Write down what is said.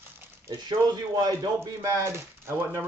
It shows you why don't be mad at what number.